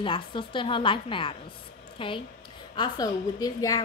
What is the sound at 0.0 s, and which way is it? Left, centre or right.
A woman's voice, left.